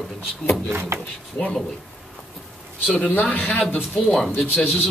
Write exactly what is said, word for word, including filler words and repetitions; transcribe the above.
Been schooled in English formally. So to not have the form that says this